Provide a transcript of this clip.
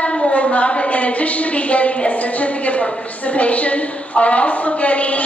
Will not, in addition to be getting a certificate for participation, are also getting